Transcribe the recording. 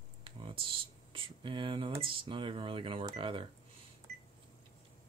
Yeah, no, that's not even really going to work either.